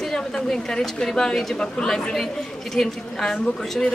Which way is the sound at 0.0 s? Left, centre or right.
Centre.